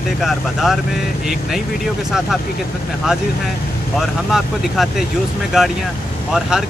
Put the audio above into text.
Car बाज़ार में एक नई वीडियो के साथ आपकी खिदमत में हाजिर हैं और हम आपको दिखाते हैं यूज़ में गाड़ियाँ और हर।